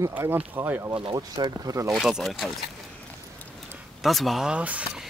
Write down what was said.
Einwandfrei, aber Lautstärke könnte lauter sein halt. Das war's.